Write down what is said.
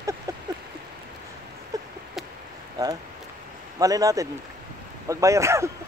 Ha? Malay natin, mag-viral.